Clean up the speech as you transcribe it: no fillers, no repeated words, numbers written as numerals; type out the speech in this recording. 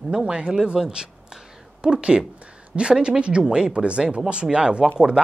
Não é relevante. Por quê? Diferentemente de um whey, por exemplo, vamos assumir, eu vou acordar